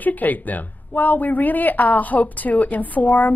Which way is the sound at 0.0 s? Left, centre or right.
Left.